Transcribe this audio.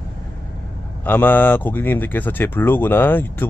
아마 고객님들께서 제 블로그나 유튜브